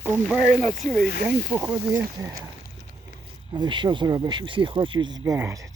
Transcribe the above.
Комбайна цілий день походити. Але що зробиш, всі хочуть збирати.